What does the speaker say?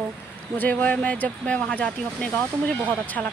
मुझे वह मैं जब मैं वहाँ जाती हूँ अपने गाँव तो मुझे बहुत अच्छा लगता।